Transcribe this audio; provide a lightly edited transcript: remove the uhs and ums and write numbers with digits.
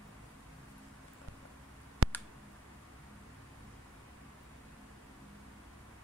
(no speech)